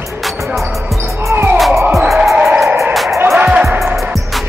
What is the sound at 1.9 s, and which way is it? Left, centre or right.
Music, centre.